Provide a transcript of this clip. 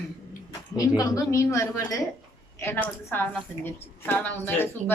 மீன் குழம்பு, மீன் வறுவல் எல்லாம் வந்து சாதனா செஞ்சிருச்சு. சாதனா உண்மையிலே சூப்பர்.